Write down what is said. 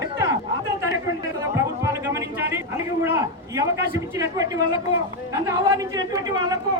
ఎంత ఆదరటువంటి ప్రభుత్వాలు గమనించాలి. అలాగే కూడా ఈ అవకాశం ఇచ్చినటువంటి వాళ్లకు, నన్ను ఆహ్వానించినటువంటి వాళ్లకు.